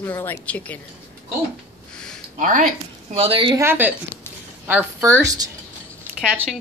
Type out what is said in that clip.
More like chicken. Cool. All right. Well, there you have it. Our first catch and